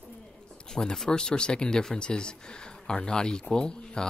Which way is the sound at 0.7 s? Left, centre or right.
Centre.